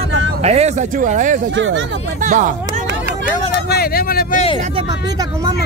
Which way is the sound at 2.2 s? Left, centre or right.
Right.